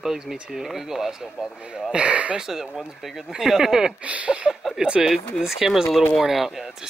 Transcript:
Bugs me too. The Google eyes don't bother me though. Especially that one's bigger than the other one. This camera's a little worn out. Yeah, it's a